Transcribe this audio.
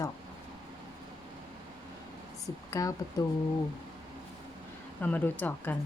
จาะ 19 ประตู เรามาดูเจาะกัน